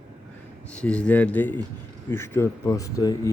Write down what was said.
Sizler de 3-4 posta.